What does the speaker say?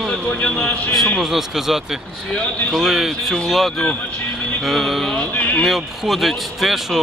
Що можна сказати, коли цю владу не обходить те, що